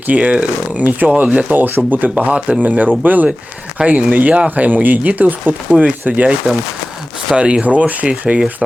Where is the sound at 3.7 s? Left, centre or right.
Right.